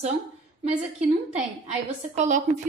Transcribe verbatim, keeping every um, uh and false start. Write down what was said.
Mas aqui não tem. Aí você coloca um fio.